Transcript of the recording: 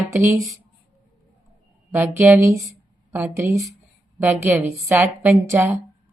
35 ભાગ્યા 20, 35 ભાગ્યા 20, 7 પંચા.